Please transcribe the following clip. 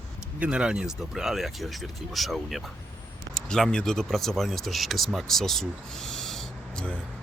Generalnie jest dobry, ale jakiegoś wielkiego szału nie ma. Dla mnie do dopracowania jest troszeczkę smak sosu.